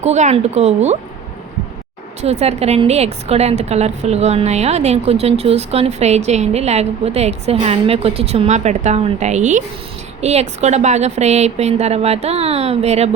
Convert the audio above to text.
ఎక్కువగా అంటుకోవు. చూసారు కదండి, ఎగ్స్ కూడా ఎంత కలర్ఫుల్గా ఉన్నాయో. దీన్ని కొంచెం చూసుకొని ఫ్రై చేయండి, లేకపోతే ఎగ్స్ హ్యాండ్ మేక్ వచ్చి చుమ్మా పెడతా ఉంటాయి. ఈ ఎగ్స్ కూడా బాగా ఫ్రై అయిపోయిన తర్వాత వేరే.